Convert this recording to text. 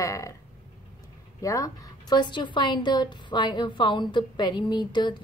Yeah, first you found the perimeter.